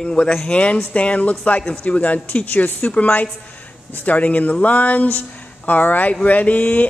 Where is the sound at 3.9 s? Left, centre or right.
Left.